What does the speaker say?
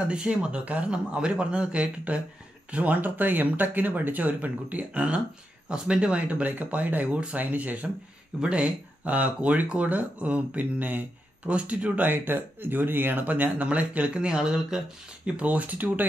അതിശയം വന്നു. കാരണം അവർ പറഞ്ഞത് കേട്ടിട്ട് ട്രിവാൻഡ്രത്ത് MTechന് പഠിച്ച ഒരു പെൺകുട്ടിയാണ് ഹസ്ബൻഡുമായിട്ട് ബ്രേക്കപ്പായി ഡൈവോഴ്സ് ആയതിനു ശേഷം ഇവിടെ കോഴിക്കോട് പിന്നെ പ്രോസ്റ്റിറ്റ്യൂട്ടായിട്ട് ജോലി ചെയ്യുകയാണ്. അപ്പം നമ്മളെ കേൾക്കുന്ന ആളുകൾക്ക് ഈ പ്രോസ്റ്റിറ്റ്യൂട്ട്